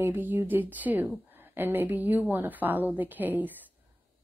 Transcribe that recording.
Maybe you did too, and maybe you want to follow the case.